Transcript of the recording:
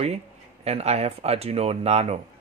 And I have Arduino Nano.